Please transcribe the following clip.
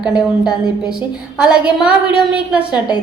అక్కడే ఉంటా అని చెప్పేసి. అలాగే మా వీడియో మీకు నచ్చినట్టయితే.